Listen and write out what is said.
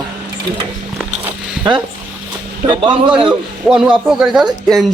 હે, એક કામ કર્યું, ઓનું આપણું કરી ખાલી.